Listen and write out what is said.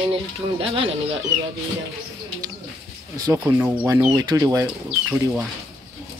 Ne tutunda, abaana ne babeerawo. So kuno wano we tuli wa?